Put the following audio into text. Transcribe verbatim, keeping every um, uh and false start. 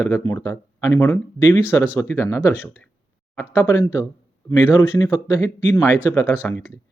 अंतर्गत मोडतात आणि म्हणून देवी सरस्वती त्यांना दर्शवते. आत्तापर्यंत मेधा ऋषींनी फक्त हे तीन मायेचे प्रकार सांगितले.